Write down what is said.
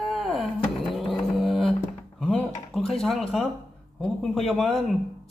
ฮะคนไข้ชักเหรอครับโอ้คุณพยาบาล